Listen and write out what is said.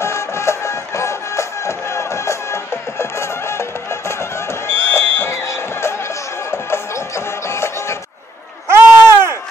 Hey!